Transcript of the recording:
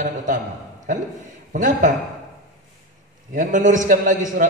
Utama. Kan? Mengapa? Ya, menuliskan lagi surat.